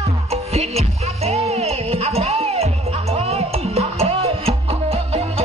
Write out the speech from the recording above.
Ikat ade, ade, ahoy, ahoy.